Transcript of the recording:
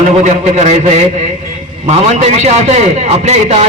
मनोगत व्यक्त करायचं आहे. मामांचा विषय असा आहे, आपल्या इथं.